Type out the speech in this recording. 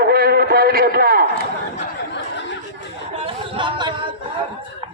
Point घेतला.